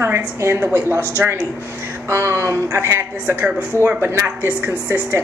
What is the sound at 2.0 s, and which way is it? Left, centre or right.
A woman's voice, right.